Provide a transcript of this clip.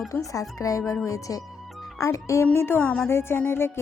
নতুন সাবস্ক্রাইবার হয়েছে। আর এমনি তো আমাদের চ্যানেলে।